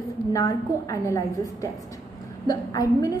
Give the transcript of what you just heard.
Narcoanalysis test. The administration.